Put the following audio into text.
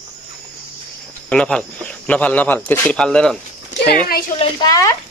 नफाल नफाल नफाल, त्यसरी फाल्दैनन्।